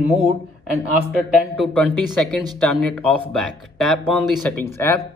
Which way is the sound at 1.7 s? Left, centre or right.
Centre.